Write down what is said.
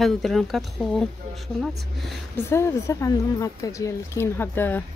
هادو درهم 4 اورو شونات بزاف بزاف عندهم هكا ديال. كاين هاد.